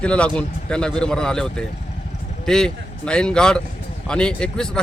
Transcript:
लागून त्यांना वीरमरण आले होते. ते 9 गार्ड आणि 21.